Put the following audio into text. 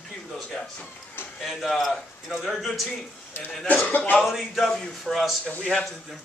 Compete with those guys. And, you know, they're a good team. And that's a quality W for us, and we have to.